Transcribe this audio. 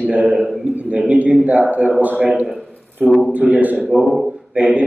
In the meeting that was held 2 years ago, the idea